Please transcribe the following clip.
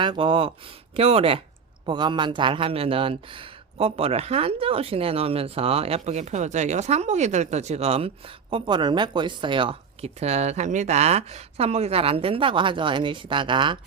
하고 겨울에 보관만 잘 하면은 꽃볼을 한정 없이 내놓으면서 예쁘게 피워져요. 요 산목이들도 지금 꽃볼을 맺고 있어요. 기특합니다. 삽목이 잘 안 된다고 하죠. 애니시다가.